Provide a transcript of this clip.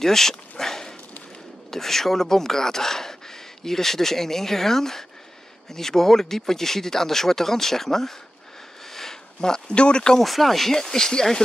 Dus de verscholen bomkrater. Hier is er dus één ingegaan. En die is behoorlijk diep, want je ziet het aan de zwarte rand, zeg maar. Maar door de camouflage is die eigenlijk.